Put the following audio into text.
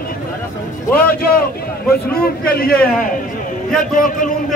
वो जो मजलूम के लिए है, ये दो कानून।